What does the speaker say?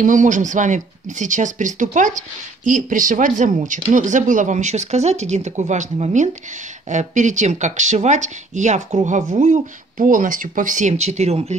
Мы можем с вами сейчас приступать и пришивать замочек. Но забыла вам еще сказать один такой важный момент. Перед тем, как сшивать, я в круговую полностью по всем четырем